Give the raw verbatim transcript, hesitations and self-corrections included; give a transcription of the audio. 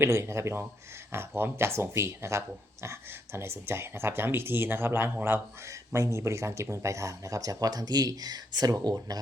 ไปเลยนะครับพี่น้องอ่าพร้อมจัดส่งฟรีนะครับผมอ่าท่านใดสนใจนะครับย้ำอีกทีนะครับร้านของเราไม่มีบริการเก็บเงินปลายทางนะครับเฉพาะท่านที่สะดวกโอนนะครับ